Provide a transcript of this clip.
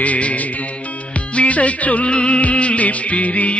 വിട ചൊല്ലി.